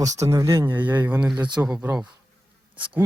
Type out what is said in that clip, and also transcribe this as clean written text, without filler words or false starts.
Восстановлення, я його не для цього брав.